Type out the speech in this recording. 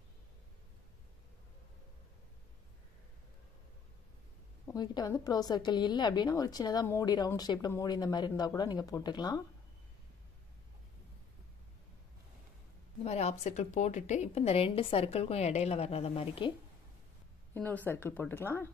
உங்ககிட்ட வந்து bro circle இல்லை அப்படின்னா ஒரு சின்னதாக மூடி ரவுண்ட் ஷேப்பில் மூடி இந்த மாதிரி இருந்தால் கூட நீங்கள் போட்டுக்கலாம். இந்த மாதிரி ஆஃப் சர்க்கிள் போட்டுட்டு இப்போ இந்த ரெண்டு சர்க்கிளுக்கும் இடையில வர்றத மாதிரிக்கு இன்னொரு சர்க்கிள் போட்டுக்கலாம்.